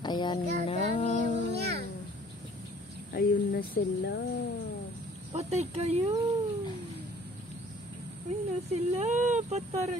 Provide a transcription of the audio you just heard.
Ayan na. Ayun na sila. Patay kayo. Ayun na sila. Pat para.